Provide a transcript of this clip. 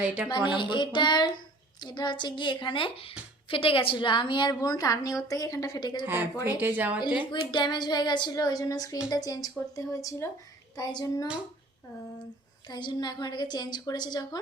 এটা ক মানে নম্বর ফোন? এটা হচ্ছে গিয়ে এখানে ফেটে গেছিলো, আমি আর বোন টাটনি করতে গিয়ে এখানটা ফেটে গেছে। তারপরে হ্যাঁ, ফেটে যাওয়াতে লিকুইড ড্যামেজ হয়ে গেছিলো, ওই জন্য স্ক্রিনটা চেঞ্জ করতে হয়েছিল। তাই জন্য এখন এটাকে চেঞ্জ করেছে যখন।